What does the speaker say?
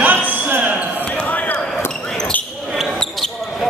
Johnson.